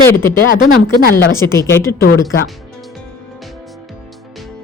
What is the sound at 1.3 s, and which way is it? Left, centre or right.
Speech, centre.